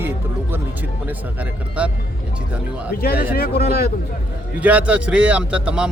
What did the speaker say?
तर लोक निश्चितपणे सहकार्य करतात याची जाणीव विजयाचं श्रेय कोणाला आहे तुमचं? विजयाचं श्रेय आमच्या तमाम.